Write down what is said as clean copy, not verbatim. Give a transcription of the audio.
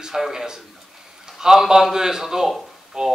사용했습니다. 한반도에서도.